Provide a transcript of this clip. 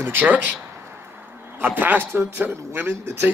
In the church? A pastor telling women to take